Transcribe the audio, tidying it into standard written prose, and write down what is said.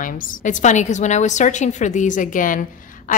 It's funny because when I was searching for these again, I